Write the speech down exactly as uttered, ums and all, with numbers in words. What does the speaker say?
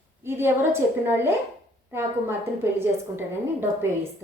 ఇది ఎవరో చెప్పిన వాళ్ళే రాకుమార్తెను పెళ్లి చేసుకుంటాడని డప్పే ఇస్తారు.